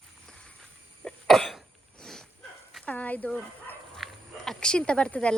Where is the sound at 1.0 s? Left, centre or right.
Centre.